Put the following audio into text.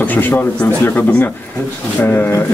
16, jos lieka dugne.